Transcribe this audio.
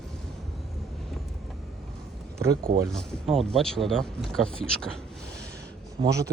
Прикольно. Ну, от бачили, да? Така фішка. Можете.